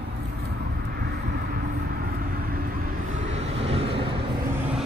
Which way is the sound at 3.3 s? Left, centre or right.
Right.